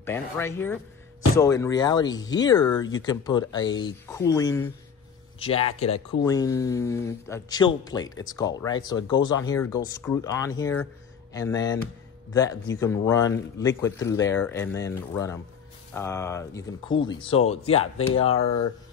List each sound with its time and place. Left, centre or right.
0.0 s speech: centre